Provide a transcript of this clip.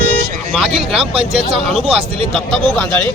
मागील ग्रामपंचायतचा अनुभव असलेले दत्ताभाऊ गांजाळे.